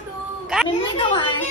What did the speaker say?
Mummy तो वहाँ है।